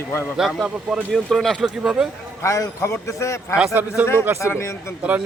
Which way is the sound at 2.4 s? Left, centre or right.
Left.